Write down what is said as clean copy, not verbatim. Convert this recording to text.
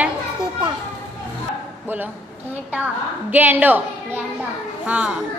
બોલો. ગેંડો. હા.